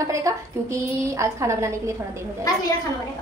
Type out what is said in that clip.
पड़ेगा क्योंकि आज खाना बनाने के लिए थोड़ा देर हो जाएगा। आज मेरा खाना बनेगा।